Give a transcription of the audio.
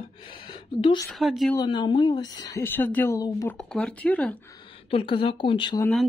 В душ сходила, намылась. Я сейчас делала уборку квартиры, только закончила. Наверное,